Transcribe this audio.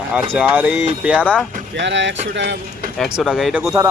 আচ্ছা, আর এই পেয়ারা? পেয়ারা 100 টাকা। 100 টাকা। এটা কোথার?